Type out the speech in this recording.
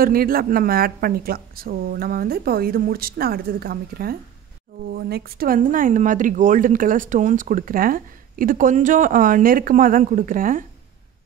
ஒரு நீடில் நம்ம ஆட் பண்ணிக்கலாம். ஸோ நம்ம வந்து இப்போ இது முடிச்சுட்டு நான் அடுத்தது காமிக்கிறேன். ஸோ நெக்ஸ்ட் வந்து நான் இந்த மாதிரி golden colour stones கொடுக்குறேன். இது கொஞ்சம் நெருக்கமாக தான் கொடுக்குறேன்.